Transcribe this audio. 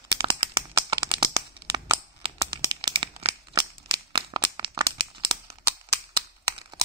(no speech)